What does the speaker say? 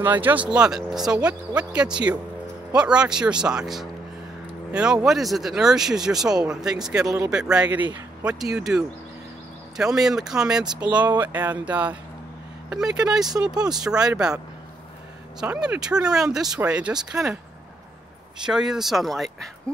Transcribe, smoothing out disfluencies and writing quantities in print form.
And I just love it. So what gets you? What rocks your socks? You know, what is it that nourishes your soul when things get a little bit raggedy? What do you do? Tell me in the comments below and make a nice little post to write about. So I'm going to turn around this way and just kind of show you the sunlight.